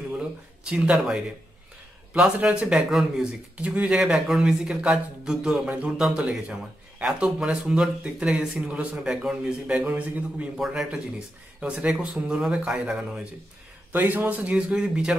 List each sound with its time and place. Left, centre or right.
0.2 s a man's voice: centre
14.5 s speech: centre